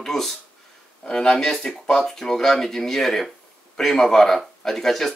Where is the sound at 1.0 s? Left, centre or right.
Centre.